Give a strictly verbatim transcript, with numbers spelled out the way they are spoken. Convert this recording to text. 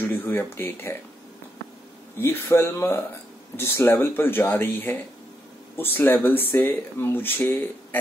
जुड़ी हुई अपडेट है। ये फिल्म जिस लेवल पर जा रही है उस लेवल से मुझे।